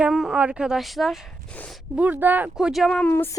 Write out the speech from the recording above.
Arkadaşlar. Burada kocaman mısır.